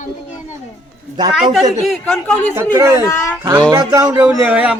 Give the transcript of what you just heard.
दाखवते. कणकवली खांब्यात जाऊन ठेवले.